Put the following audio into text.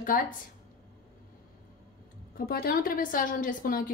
Încercați, că poate nu trebuie să ajungeți până în.